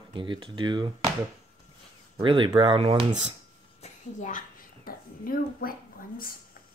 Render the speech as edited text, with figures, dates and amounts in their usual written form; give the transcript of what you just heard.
You get to do the really brown ones. Yeah, the new wet ones.